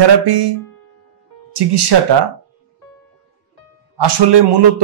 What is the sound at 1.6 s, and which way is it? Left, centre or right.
Speech, right.